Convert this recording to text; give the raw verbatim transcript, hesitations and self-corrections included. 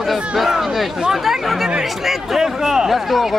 Безкінечно. Ну, так люди прийшли тут. Для того,